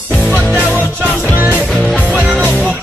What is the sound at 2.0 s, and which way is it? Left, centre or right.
Music, centre.